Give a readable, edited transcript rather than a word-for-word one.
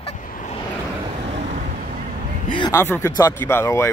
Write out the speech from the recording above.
I'm from Kentucky, by the way.